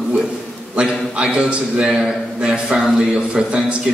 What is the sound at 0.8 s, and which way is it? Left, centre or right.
A man's voice, right.